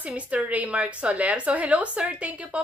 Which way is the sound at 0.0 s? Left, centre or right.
Right.